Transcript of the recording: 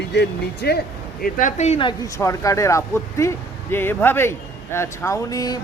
ব্রিজের নিচে, এটাতেই নাকি সরকারের আপত্তি যে এভাবেই ছাউনি।